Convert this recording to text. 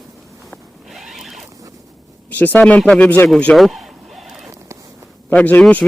Przy samym prawie brzegu wziął. Także już.